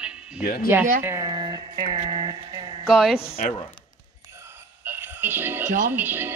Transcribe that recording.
Yeah. Yeah. Guys. Error. John.